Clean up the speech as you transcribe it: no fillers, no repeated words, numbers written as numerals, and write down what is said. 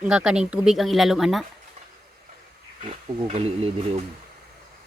Nga kaning tubig ang ilalom ana. Wa ko kalili diri og.